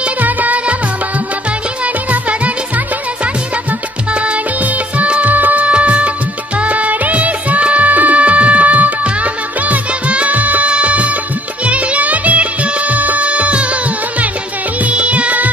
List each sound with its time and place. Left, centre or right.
0.0 s music of bollywood: right
2.0 s music: right
4.1 s music: right
4.9 s music of bollywood: right
5.3 s music: right
5.7 s music: right
11.6 s music of bollywood: right
14.8 s music: right